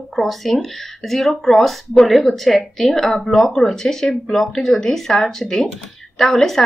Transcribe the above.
Cross বলে হচ্ছে একটি ব্লক রয়েছে, সেই ব্লকটি যদি সার্চ দিই তাহলে।